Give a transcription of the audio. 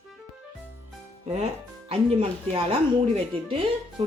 5 மணித்தியால மூடி வச்சுட்டு.